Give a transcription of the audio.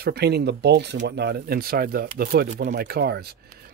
For painting the bolts and whatnot inside the hood of one of my cars.